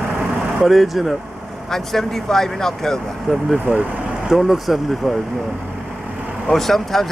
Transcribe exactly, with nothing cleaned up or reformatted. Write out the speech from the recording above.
What age you now? I'm seventy-five in October. seventy-five. Don't look seventy-five, no. Oh, sometimes.